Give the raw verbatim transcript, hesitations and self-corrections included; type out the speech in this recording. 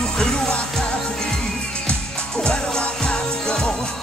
Who do I have to be? Where do I have to go?